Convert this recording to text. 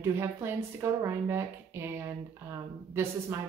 I do have plans to go to Rhinebeck, and this is my